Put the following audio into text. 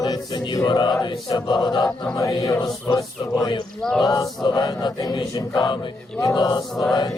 Діво, радуйся, благодатна Марія, Господь з тобою, благословенна ти між жінками, і благословенний.